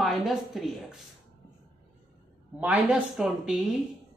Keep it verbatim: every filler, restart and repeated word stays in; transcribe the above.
Minus three x minus twenty.